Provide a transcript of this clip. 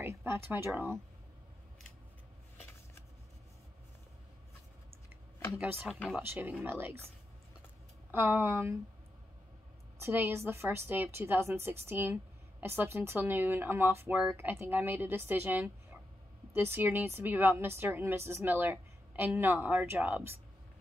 Back to my journal. I think I was talking about shaving my legs. Today is the first day of 2016. I slept until noon. I'm off work. I think I made a decision. This year needs to be about Mr. and Mrs. Miller and not our jobs.